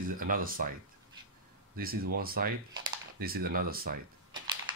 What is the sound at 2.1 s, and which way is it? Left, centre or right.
Speech, right.